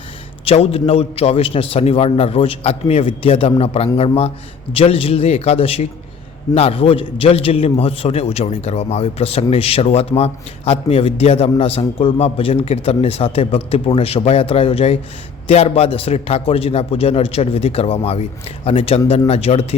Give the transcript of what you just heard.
14/9/24ને શનિવારના રોજ આત્મીય વિદ્યાધામના પ્રાંગણમાં જલઝીલની એકાદશીના રોજ જલઝીલની મહોત્સવની ઉજવણી કરવામાં આવી. પ્રસંગની શરૂઆતમાં આત્મીય વિદ્યાધામના સંકુલમાં ભજન કીર્તનની સાથે ભક્તિપૂર્ણ શોભાયાત્રા યોજાઈ. ત્યારબાદ શ્રી ઠાકોરજીના પૂજન અર્ચન વિધિ કરવામાં આવી અને ચંદનના જળથી.